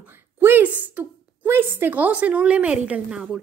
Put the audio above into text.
Queste cose non le merita il Napoli.